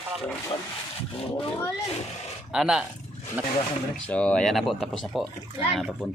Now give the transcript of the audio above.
Ana. So ayan na po, tapos na po. Papunta.